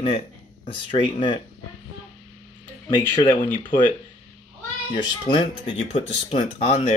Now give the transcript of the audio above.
It and straighten it. Make sure that when you put your splint, that you put the splint on there.